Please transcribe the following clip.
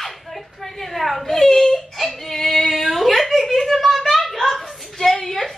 Like freaking out. P do. Good thing these are my backups. Jenny, you're